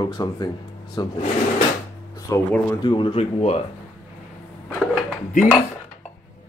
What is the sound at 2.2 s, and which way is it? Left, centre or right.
Speech, centre.